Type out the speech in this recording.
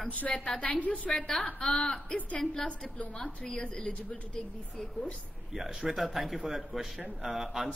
From Shweta. Thank you, Shweta. Is 10 plus diploma 3 years eligible to take BCA course? Yeah, Shweta, thank you for that question.